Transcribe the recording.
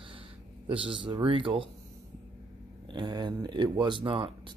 This is the Regal, and it was not